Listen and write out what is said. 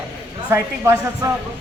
साहित्यिक भाषेचं.